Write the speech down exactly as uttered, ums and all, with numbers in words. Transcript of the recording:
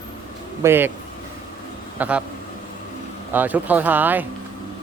เบรก นะครับ ชุดเพลาท้าย